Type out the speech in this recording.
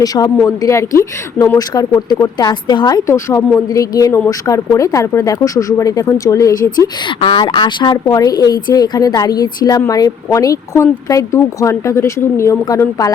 সব মন্দিরে আর কি নমস্কার করতে করতে আসতে হয়। তো সব মন্দিরে গিয়ে নমস্কার করে তারপরে দেখো শ্বশুরবাড়িতে এখন চলে এসেছি। আর আসার পরে এই যে এখানে দাঁড়িয়েছিলাম, মানে অনেকক্ষণ প্রায় 2 ঘন্টা ধরে শুধু নিয়মকানুন পালা।